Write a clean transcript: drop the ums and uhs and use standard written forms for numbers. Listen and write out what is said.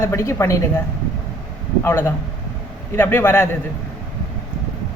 படிக்க பண்ணிவிடுங்க. அவ்வளோதான். இது அப்படியே வராது. இது.